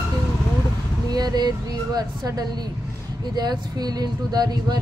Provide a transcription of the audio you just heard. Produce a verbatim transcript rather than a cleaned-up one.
Wood near a river. Suddenly, his axe fell into the river.